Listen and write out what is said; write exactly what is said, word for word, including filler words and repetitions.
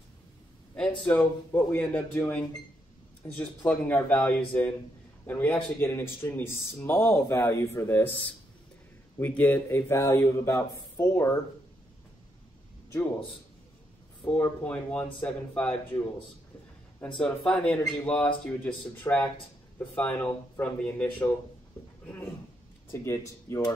And so what we end up doing is just plugging our values in, and we actually get an extremely small value for this. We get a value of about four joules, four point one seven five joules. And so to find the energy lost, you would just subtract the final from the initial to get your